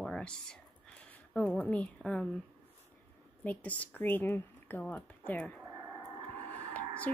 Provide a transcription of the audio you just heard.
For us. Oh, let me make the screen go up there. So.